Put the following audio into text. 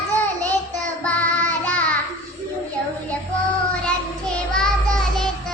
वाजलेत 12, उल्या उल्या पोरांचे वाजलेत.